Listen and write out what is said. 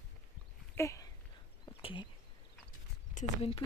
Okay. It has been put.